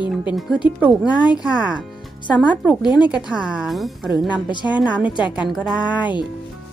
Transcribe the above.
เป็นพืชที่ปลูกง่ายค่ะ สามารถปลูกเลี้ยงในกระถาง หรือนำไปแช่น้ำในแจกันก็ได้